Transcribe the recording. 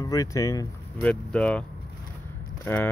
Everything with the